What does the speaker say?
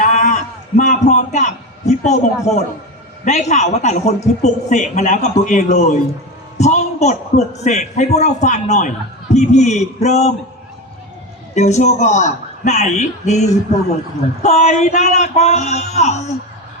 มาพร้อมกับฮิปโปมงคล ได้ข่าวว่าแต่ละคนคือปลุกเสกมาแล้วกับตัวเองเลยท่องบทปลุกเสกให้พวกเราฟังหน่อย พีพีเริ่ม เดี๋ยวโชว์ก่อน ไหน นี่ฮิปโปมงคล เฮ้ยน่ารักมาก